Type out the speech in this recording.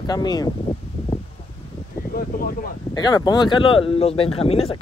Acá mi. Déjame pongo acá los benjamines acá.